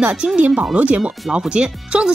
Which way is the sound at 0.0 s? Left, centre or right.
Centre.